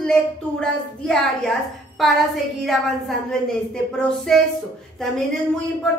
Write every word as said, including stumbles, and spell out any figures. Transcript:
Lecturas diarias para seguir avanzando en este proceso. También es muy importante.